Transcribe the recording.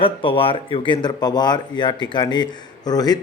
शरद पवार, युगेंद्र पवार या ठिकाणी रोहित.